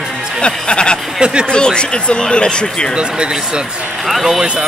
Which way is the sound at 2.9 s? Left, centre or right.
Right.